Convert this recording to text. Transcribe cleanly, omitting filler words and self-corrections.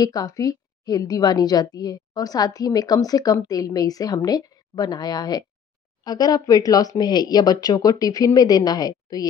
ये काफ़ी हेल्दी मानी जाती है और साथ ही में कम से कम तेल में इसे हमने बनाया है। अगर आप वेट लॉस में हैं या बच्चों को टिफ़िन में देना है तो ये।